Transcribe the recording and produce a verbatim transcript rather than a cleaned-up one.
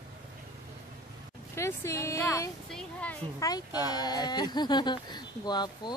Chrissy! Say hi. Hi, Ken! Guwapo.